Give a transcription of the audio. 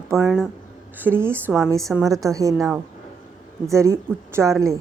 आपण श्री स्वामी समर्थ हे नाव जरी उच्चारले.